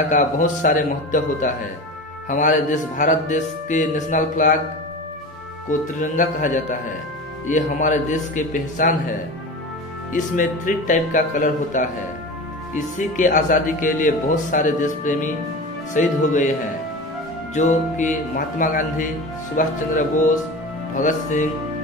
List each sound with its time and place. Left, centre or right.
0.1 s speech: left
5.7 s speech: left
10.1 s speech: left
17.6 s speech: left